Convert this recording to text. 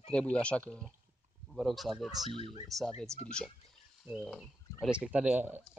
Trebuie, așa că vă rog să aveți grijă. Respectarea.